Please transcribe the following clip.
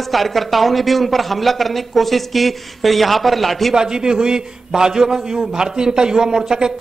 कार्यकर्ताओं ने भी उन पर हमला करने की कोशिश की, यहां पर लाठीबाजी भी हुई। भारतीय जनता युवा मोर्चा के